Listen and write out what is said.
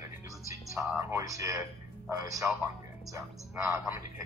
人员，就是警察，然后一些消防员这样子。那他们也可以。